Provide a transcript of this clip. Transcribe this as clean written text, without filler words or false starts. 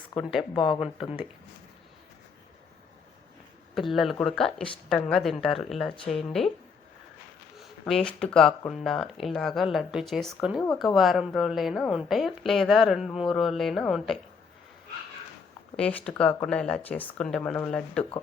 చేసుకుంటే బాగుంటుంది. పిల్లలు కూడా ఇష్టంగా తింటారు. ఇలా చేయండి, వేస్ట్ కాకుండా ఇలాగా లడ్డు చేసుకొని ఒక వారం రోజులైనా ఉంటాయి, లేదా 2-3 రోజులైనా ఉంటాయి. వేస్ట్ కాకుండా ఇలా చేసుకుంటే మనం లడ్డు.